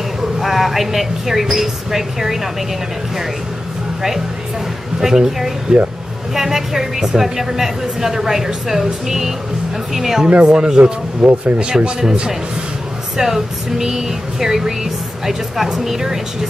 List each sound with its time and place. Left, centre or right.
0.4 s a woman's voice: centre
5.0 s a woman's voice: centre
5.7 s speech: right
6.3 s a woman's voice: centre
10.4 s speech: right
11.2 s a woman's voice: centre
13.2 s a woman's voice: centre